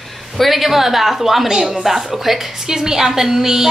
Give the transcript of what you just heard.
We're gonna give him a bath. Well, I'm gonna give him a bath real quick. Excuse me, Anthony.